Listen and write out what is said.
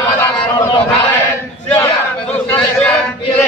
Siap mensukseskan.